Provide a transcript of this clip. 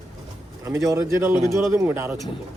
আমি যে ওর যেটার লগে জোড়া দেবো এটা আরো ছোট।